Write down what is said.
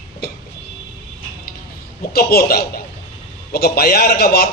ఉక్కపోత, ఒక భయానక.